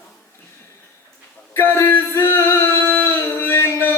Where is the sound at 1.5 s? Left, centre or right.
Left.